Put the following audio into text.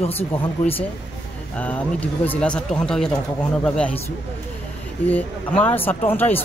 কাৰ্যসূচী গ্ৰহণ কৰিছে। আমি ডিব্ৰুগড় জিলা ছাত্ৰ সন্থাও ইয়াত অংশগ্ৰহণৰ বাবে আহিছোঁ। আমাৰ ছাত্ৰ সন্থাৰ।